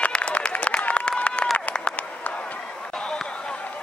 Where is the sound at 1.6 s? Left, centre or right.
Left.